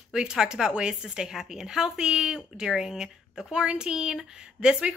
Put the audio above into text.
We've talked about ways to stay happy and healthy during the quarantine. This week,